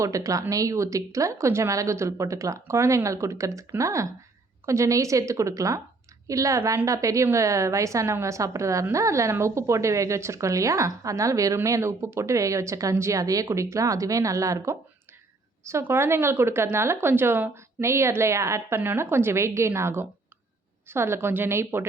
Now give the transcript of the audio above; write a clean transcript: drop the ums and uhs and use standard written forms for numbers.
போட்டுக்கலாம். நெய் ஊற்றிக்கலாம், கொஞ்சம் மிளகுத்தூள் போட்டுக்கலாம். குழந்தைங்களுக்கு கொடுக்கறதுக்குன்னா கொஞ்சம் நெய் சேர்த்து கொடுக்கலாம். இல்லை வேண்டாம், பெரியவங்க வயசானவங்க சாப்பிட்றதா இருந்தால் அதில் நம்ம உப்பு போட்டு வேக வச்சுருக்கோம் இல்லையா, அதனால் வெறுமனே அந்த உப்பு போட்டு வேக வச்ச கஞ்சி அதையே குடிக்கலாம், அதுவே நல்லாயிருக்கும். ஸோ குழந்தைங்களுக்கு கொடுக்கறதுனால கொஞ்சம் நெய் அதில் ஆட் பண்ணோன்னா கொஞ்சம் வெயிட் கெயின் ஆகும். ஸோ அதில் கொஞ்சம் நெய் போட்டு.